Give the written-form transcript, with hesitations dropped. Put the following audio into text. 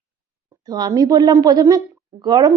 তো আমি বললাম প্রথমে গরম।